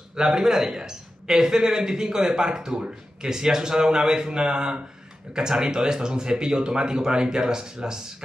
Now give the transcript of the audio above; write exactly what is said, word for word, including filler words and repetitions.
La primera de ellas, el C M veinticinco de Park Tool, que si has usado una vez una, un cacharrito de estos, un cepillo automático para limpiar las, las